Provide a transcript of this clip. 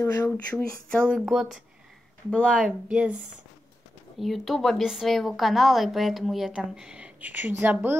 Уже учусь целый год, была без Ютуба, без своего канала, и поэтому я там чуть-чуть забыла.